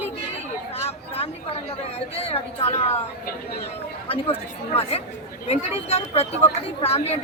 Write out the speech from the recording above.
Family పరంగా అయితే అది చాలా పనికొస్తుంది సినిమానే. వెంకటేష్ గారు ప్రతి ఒక్కటి ఫ్యామిలీ.